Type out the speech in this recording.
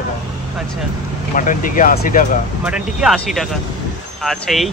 আচ্ছা। মাটন টিকিয়া 80 টাকা। মাটন টিকিয়া 80 টাকা। আচ্ছা, এই।